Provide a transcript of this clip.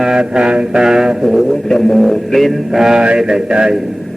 ทางตาหูจมูกลิ้นกายและใจ